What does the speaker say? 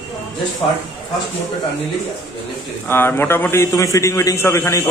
Just first মোড়টা turn নিলেই লেফটে। আর মোটামুটি তুমি ফিটিং মিটিং সব এখানেই।